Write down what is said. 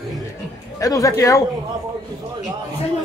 É do Zequiel.